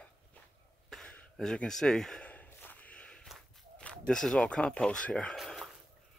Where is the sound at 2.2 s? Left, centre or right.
Left.